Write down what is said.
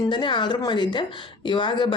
Order ಮಾಡಿದ್ದೆ. ಇವಾಗ.